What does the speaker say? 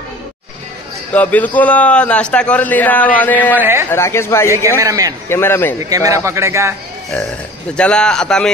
तो बिलकुल नाश्ता कर लेना आणि राकेश भाई. ये कैमरामैन. कॅमेरामॅन. ये कैमरा पकड़ेगा. तर चला, आता मी.